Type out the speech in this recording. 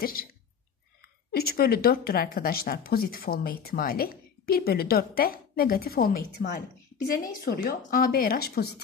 3 bölü 4'tür arkadaşlar pozitif olma ihtimali. 1 bölü 4 de negatif olma ihtimali. Bize neyi soruyor? AB Rh pozitif.